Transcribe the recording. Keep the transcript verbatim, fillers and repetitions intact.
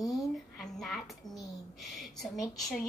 Mean, I'm not mean. So make sure you.